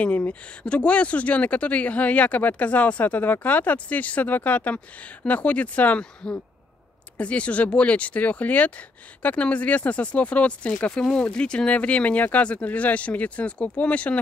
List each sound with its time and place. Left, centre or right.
0.0 s speech: left
7.2 s speech: left
11.7 s speech: left